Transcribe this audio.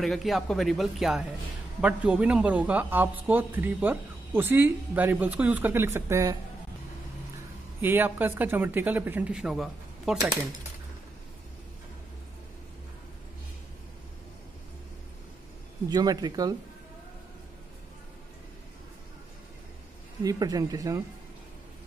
पड़ेगा कि आपका वेरिएबल क्या है, बट जो भी नंबर होगा आप उसको 3 पर उसी वेरिएबल्स को यूज करके लिख सकते हैं। ये आपका इसका ज्योमेट्रिकल रिप्रेजेंटेशन होगा for second. Geometrical representation.